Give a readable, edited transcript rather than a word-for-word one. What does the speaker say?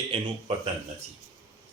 એનું પતન નથી.